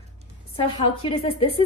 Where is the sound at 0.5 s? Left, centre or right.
Centre.